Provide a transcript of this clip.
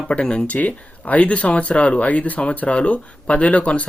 నుంచి 5 సంవత్సరాలు పదవిలో.